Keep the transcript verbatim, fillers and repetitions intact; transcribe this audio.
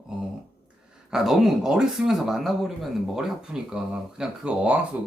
어. 아, 너무 머리 쓰면서 만나버리면 머리 아프니까 그냥 그 어항 속에.